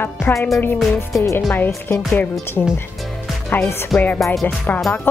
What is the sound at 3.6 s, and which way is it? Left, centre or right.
Speech, left.